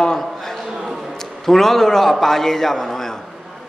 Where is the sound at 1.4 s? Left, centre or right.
Centre.